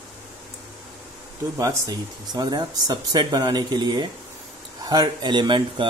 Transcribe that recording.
तो बात सही थी, समझ रहे हैं आप। सबसेट बनाने के लिए हर एलिमेंट का।